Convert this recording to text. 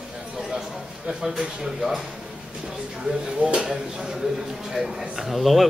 Left leg base early on. And although I